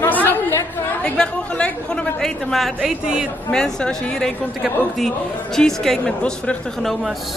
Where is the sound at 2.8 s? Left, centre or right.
Centre.